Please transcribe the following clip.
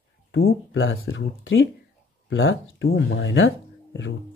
2 plus root 3 plus 2 minus root.